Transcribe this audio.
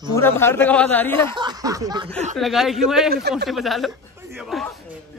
पूरा बाहर तक आवाज आ रही है। लगाए क्यों है? फोन से बजा लो।